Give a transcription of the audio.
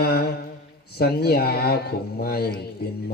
สัญญาคงไม่เป็น